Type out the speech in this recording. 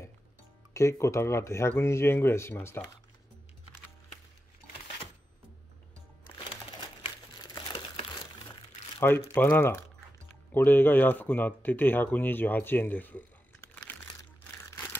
結構高かった。120円ぐらいしました。はい、バナナ。これが安くなってて128円です。